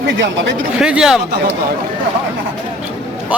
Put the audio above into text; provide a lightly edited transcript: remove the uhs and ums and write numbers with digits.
Friesian.